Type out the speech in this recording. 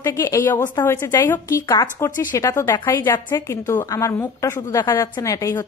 গিয়ে এই অবস্থা হয়েছে। যাই হোক, কি কাজ করছি সেটা তো দেখাই যাচ্ছে, কিন্তু আমার মুখটা শুধু দেখা যাচ্ছে না, এটাই হচ্ছে।